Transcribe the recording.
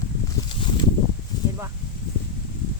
เห็นบ่